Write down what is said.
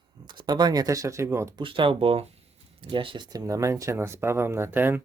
Spawanie też raczej bym odpuszczał, bo ja się z tym namęczę, naspawam na ten.